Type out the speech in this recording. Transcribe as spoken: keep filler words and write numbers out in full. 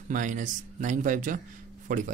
minus nine five za forty five.